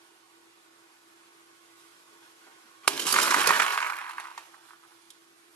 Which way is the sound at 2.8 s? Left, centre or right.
Centre.